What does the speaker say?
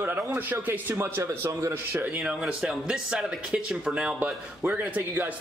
I don't want to showcase too much of it, so I'm going to stay on this side of the kitchen for now, but we're going to take you guys